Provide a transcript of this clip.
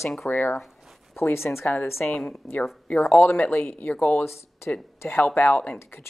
Career, policing is kind of the same. You're ultimately, your goal is to help out and